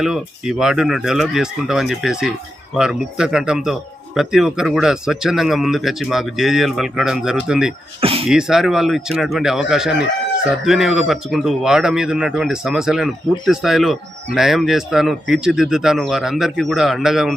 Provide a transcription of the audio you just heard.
ఈ వార్డును డెవలప్ చేసుకుంటామని చెప్పేసి వారు ముక్త కంఠంతో ప్రతి ఒక్కరు కూడా స్వచ్ఛందంగా ముందుకొచ్చి మాకు జేజేలు పలకడం జరుగుతుంది. ఈసారి వాళ్ళు ఇచ్చినటువంటి అవకాశాన్ని సద్వినియోగపరచుకుంటూ వాడ మీద ఉన్నటువంటి సమస్యలను పూర్తి స్థాయిలో నయం చేస్తాను, తీర్చిదిద్దుతాను, వారందరికీ కూడా అండగా.